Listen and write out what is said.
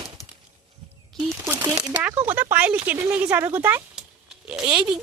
কি দেখো কোথায় পাইলে কেটে লেগে যাবে কোথায়, এই দিক।